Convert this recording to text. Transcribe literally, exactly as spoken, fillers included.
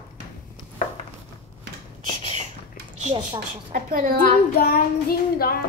Yes, I put a lot. Ding dong, ding dong.